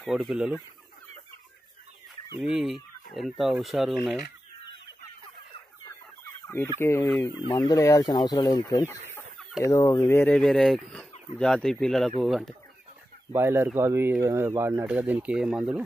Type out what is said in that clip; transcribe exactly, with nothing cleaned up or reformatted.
కోడి పిల్లలు. ఇవి ఎంత హుషారుగా ఉన్నాయో. వీటికి మందులు వేయాల్సిన అవసరం లేదు ఫ్రెండ్స్. ఏదో వేరే వేరే జాతి పిల్లలకు అంటే బాయిలర్కు అవి వాడినట్టుగా దీనికి ఏ మందులు.